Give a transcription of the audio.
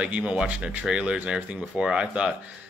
Like even watching the trailers and everything before, I thought